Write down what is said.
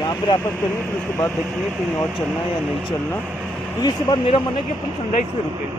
यहाँ पर wrap up करेंगे, फिर उसके बाद देखेंगे कहीं और चलना है या नहीं चलना, क्योंकि इसके बाद मेरा मन है कि अपन सनराइज पे रुके।